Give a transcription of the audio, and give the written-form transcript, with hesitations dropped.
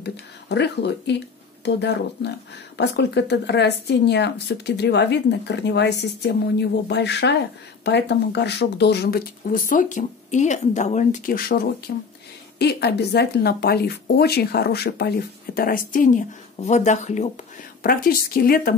Рыхлую и плодородную. Поскольку это растение все-таки древовидное, корневая система у него большая, поэтому горшок должен быть высоким и довольно-таки широким. И обязательно полив. Очень хороший полив. Это растение водохлеб. Практически летом.